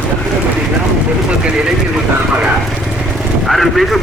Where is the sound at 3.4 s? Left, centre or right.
Centre.